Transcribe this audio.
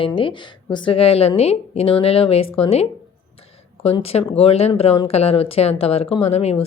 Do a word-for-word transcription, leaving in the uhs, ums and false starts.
అయింది. ఉసిరికాయలన్నీ ఈ నూనెలో వేసుకొని కొంచెం golden brown colour వచ్చేంత వరకు మనం ఈ.